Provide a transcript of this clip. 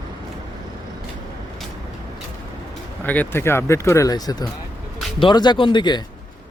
আগের থেকে আপডেট করে লাইছে তো। দরজা কোন দিকে?